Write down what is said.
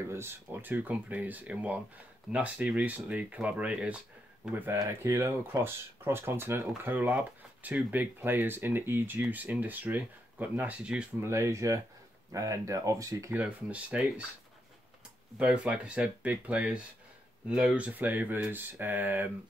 Or two companies in one. Nasty recently collaborated with Kilo, a cross-continental collab. Two big players in the e-juice industry. Got Nasty Juice from Malaysia and obviously Kilo from the States. Both, like I said, big players, loads of flavors.